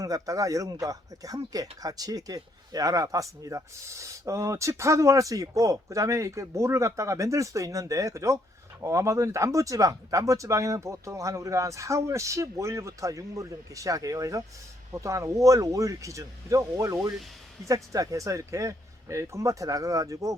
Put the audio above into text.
갖다가 여러분과 이렇게 함께 같이 이렇게 알아봤습니다. 직파도 할 수 있고, 그 다음에 이렇게 모를 갖다가 만들 수도 있는데, 그죠? 아마도 남부지방에는 보통 한 우리가 한 4월 15일부터 육모를 좀 이렇게 시작해요. 그래서 보통 한 5월 5일 기준, 그죠? 5월 5일 이작지작해서 이렇게 봄밭에 나가가지고.